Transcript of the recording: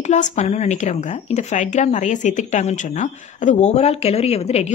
Weight loss பண்ணணும்னு நினைக்கிறவங்க இந்த ஃப்ரைட் கிராம் நிறைய சேர்த்துக்கிட்டாங்கன்னு சொன்னால் அது ஓவரால் கலோரியை வந்து ரெடியூஸ்.